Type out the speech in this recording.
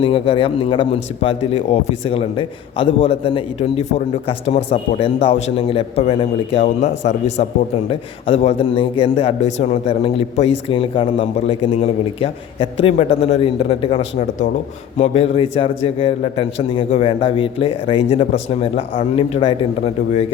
നിങ്ങൾക്കറിയാം, നിങ്ങളുടെ മുനിസിപ്പാലിറ്റിയിൽ ഓഫീസുകളുണ്ട്. അതുപോലെ തന്നെ ഈ 24x customer support, എന്താവശ്യമുണ്ടെങ്കിലും എപ്പോൾ വേണമെങ്കിൽ വിളിക്കാവുന്ന സർവീസ് സപ്പോർട്ടുണ്ട്. അതുപോലെ തന്നെ നിങ്ങൾക്ക് എന്ത് അഡ്വൈസ് വേണമെങ്കിലും തരണമെങ്കിൽ ഇപ്പോൾ ഈ സ്ക്രീനിൽ കാണുന്ന നമ്പറിലേക്ക് നിങ്ങൾ വിളിക്കുക. എത്രയും പെട്ടെന്ന് തന്നെ ഒരു ഇന്റർനെറ്റ് കണക്ഷൻ എടുത്തോളൂ. മൊബൈൽ റീചാർജ് ഒക്കെ ഉള്ള ടെൻഷൻ നിങ്ങൾക്ക് വേണ്ട. വീട്ടിൽ റേഞ്ചിന്റെ പ്രശ്നം വരില്ല. അൺലിമിറ്റഡ് ആയിട്ട് ഇന്റർനെറ്റ് ഉപയോഗിക്കാം.